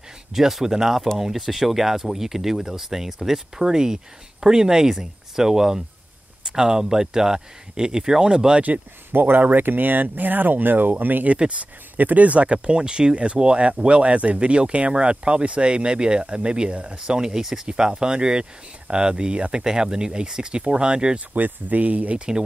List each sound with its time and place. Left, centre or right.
0.3 s speech: centre
9.1 s speech: right
11.3 s speech: right
12.0 s speech: right
21.3 s speech: right